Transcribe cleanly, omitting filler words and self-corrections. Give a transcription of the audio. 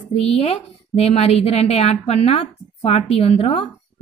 3a. இதே மாதிரி இது ரெண்டையும் ஆட் பண்ணால் 40 வந்துடும்.